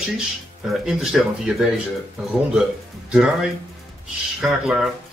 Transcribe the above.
Opties in te stellen via deze ronde draaischakelaar.